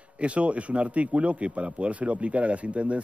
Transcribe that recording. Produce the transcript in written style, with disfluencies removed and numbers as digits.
Eso es un artículo que para podérselo aplicar a las intendencias